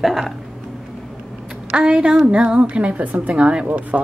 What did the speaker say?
That. I don't know. Can I put something on it? Will it fall?